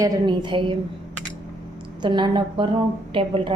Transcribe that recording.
નહીં થાય એમ. તો નાના પર ટેબલ.